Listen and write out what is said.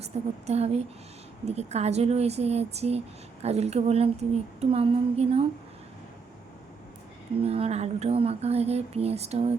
করতে হবে। এদিকে কাজলও এসে গেছে। কাজলকে বললাম তুমি একটু মাম্মামকে নাও, তুমি আমার আলুটাও মাখা হয়ে গেছে, পেঁয়াজটাও।